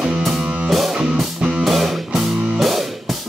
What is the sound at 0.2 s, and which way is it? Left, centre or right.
Music, centre.